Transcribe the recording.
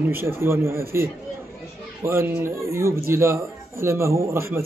يشافيه وأن يعافيه وأن يبدل ألمه رحمة.